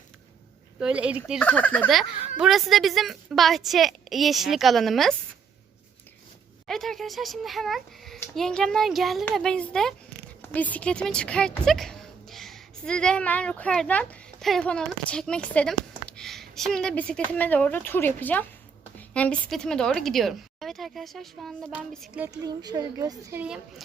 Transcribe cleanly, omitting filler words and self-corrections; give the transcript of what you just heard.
Böyle erikleri topladı. Burası da bizim bahçe yeşillik alanımız. Evet arkadaşlar, şimdi hemen yengemler geldi ve biz de bisikletimi çıkarttık. Size de hemen yukarıdan telefon alıp çekmek istedim. Şimdi de bisikletime doğru tur yapacağım. Yani bisikletime doğru gidiyorum. Evet arkadaşlar, şu anda ben bisikletliyim. Şöyle göstereyim.